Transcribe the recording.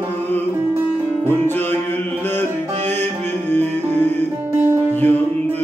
Gonca güller gibi yandı.